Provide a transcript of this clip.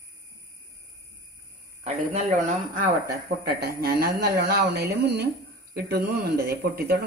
കടുക് നല്ലോണം ആവട്ടെ, പൊട്ടട്ടെ. ഞാനത് നല്ലോണം ആവണേലും മുന്നേ ഇട്ടു തോന്നുന്നുണ്ട്. പൊട്ടി തുടങ്ങും.